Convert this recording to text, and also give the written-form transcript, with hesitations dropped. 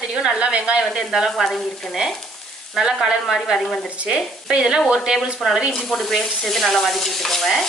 தெரியும் நல்லா வெங்காயம் வந்து எந்த அளவுக்கு வதங்கி இருக்குன்னு. நல்லா கலர் மாதிரி வதங்கி வந்துருச்சு. இப்போ இதில் 1 டேபிள் ஸ்பூன் அளவு இஞ்சி பூண்டு பேஸ்ட் சேர்த்து நல்லா வதக்கி விட்டுக்கோங்க.